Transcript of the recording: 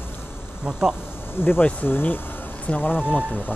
またデバイスに繋がらなくなってるのか。